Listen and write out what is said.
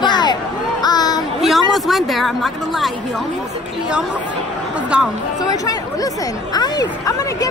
But he almost went there. I'm not gonna lie. He almost was gone. So we're trying. Listen, I'm gonna give.